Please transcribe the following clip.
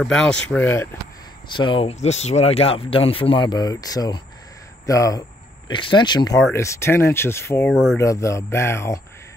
Bowsprit. So this is what I got done for my boat. So the extension part is 10 inches forward of the bow.